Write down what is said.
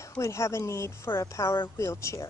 would have a need for a power wheelchair.